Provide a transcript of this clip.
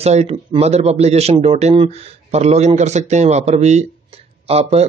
Site motherpublication.in पर login कर सकते हैं, वहाँ पर भी आप